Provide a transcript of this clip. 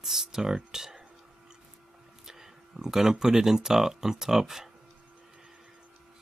Start. I'm gonna put it on top.